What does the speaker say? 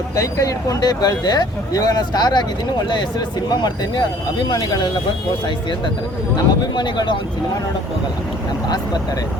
ಕೈ ಕೈ ಹಿಡ್ಕೊಂಡೇ ಬೆಳೆದೆ. ಇವಾಗ ನಾನು ಸ್ಟಾರ್ ಆಗಿದ್ದೀನಿ, ಒಳ್ಳೆ ಹೆಸರು ಸಿನಿಮಾ ಮಾಡ್ತೀನಿ, ಅಭಿಮಾನಿಗಳೆಲ್ಲ ಬಂದು ಪ್ರೋತ್ಸಾಹಿಸಿ ಅಂತ ಅಂತಾರೆ. ನಮ್ಮ ಅಭಿಮಾನಿಗಳು ಅವ್ನು ಸಿನಿಮಾ ನೋಡೋಕೆ ಹೋಗಲ್ಲ, ನಮ್ಮ ಬಾಸ್ ಬರ್ತಾರೆ.